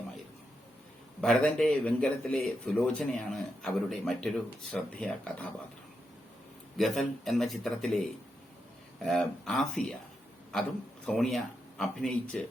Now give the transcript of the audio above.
ഭരതന്റെ വെങ്കലത്തിലെ സുലോചനയാണ് അവരുടെ മറ്റൊരു ശ്രദ്ധേയ കഥാപാത്രം. ഗസൽ എന്ന ചിത്രത്തിലെ ആസിയ, അതും സോണിയ അഭിനയിച്ച്